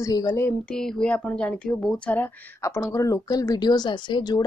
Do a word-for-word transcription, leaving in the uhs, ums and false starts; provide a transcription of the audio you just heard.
ହେଇଗଲେ ଏମିତି ହୁଏ। ଆପଣ ଜାଣିଥିବେ, ବହୁତ ସାରା ଆପଣଙ୍କର ଲୋକାଲ୍ ଭିଡ଼ିଓଜ୍ ଆସେ ଯେଉଁଟା।